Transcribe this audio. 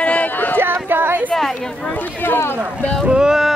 Good job, guys. Yeah, your first job. Whoa.